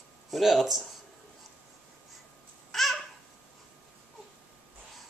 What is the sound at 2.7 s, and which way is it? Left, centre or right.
Babbling, centre.